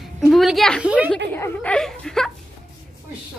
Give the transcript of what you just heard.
भूल गया, भूल गया।